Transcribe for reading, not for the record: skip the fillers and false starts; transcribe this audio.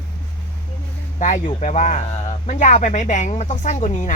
ได้อยู่แปลว่า มันยาวไปไหมแบงค์มันต้องสั้นกว่านี้นะ